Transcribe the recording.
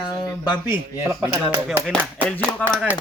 Bumpy. Yes. Medyo okay-okay na. LGU Kabacan.